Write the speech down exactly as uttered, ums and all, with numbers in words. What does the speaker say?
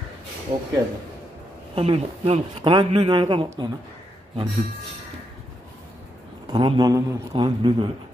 Okay. Scratch भी जाएगा मतलब ना, खराब झाला ना, स्क्रॅच भी जाएगा.